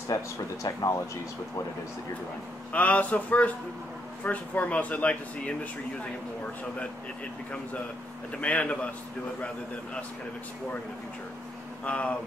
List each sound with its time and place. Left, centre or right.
0.1 s speech: left
2.7 s speech: left
8.4 s speech: centre
11.8 s speech: centre